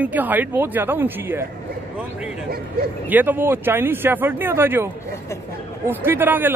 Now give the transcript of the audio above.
इनकी हाइट बहुत ज्यादा ऊंची है। ये तो वो चाइनीज शेफर्ड नहीं होता जो, उसकी तरह के।